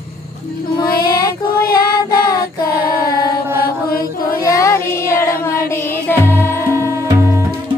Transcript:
ᱢᱟᱭᱟ ᱠᱚᱭᱟ ᱫᱟᱠᱟ, ᱵᱟᱹᱵᱩᱭ ᱠᱚᱭᱟ ᱨᱮᱭᱟᱲ ᱢᱟᱹᱰᱤ ᱫᱟᱜ᱾